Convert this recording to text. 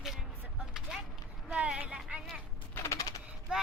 Olacak. Böyle anne.